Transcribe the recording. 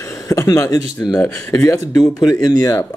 I'm not interested in that. If you have to do it, put it in the app.